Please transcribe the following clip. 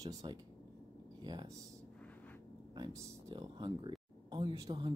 Just like, yes, I'm still hungry. Oh, you're still hungry.